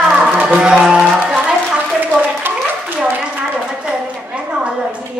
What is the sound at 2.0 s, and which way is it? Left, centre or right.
Clapping, right.